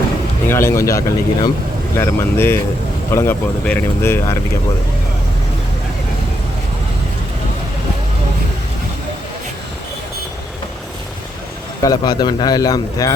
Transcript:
நீங்களையும் கொஞ்சம் ஆக்கள் நிற்கணும். எல்லாரும் வந்து தொடங்க போகுது, பேரணி வந்து ஆரம்பிக்க போகுது. பார்த்தோம்னா எல்லாம் தயார்.